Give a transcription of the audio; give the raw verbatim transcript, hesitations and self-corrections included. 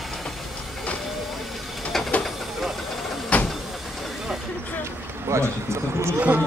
Бачите, це.